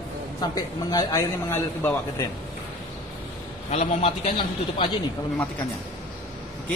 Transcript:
Sampai airnya mengalir ke bawah ke drain. Kalau mau matikannya langsung tutup aja nih kalau mematikannya. Oke.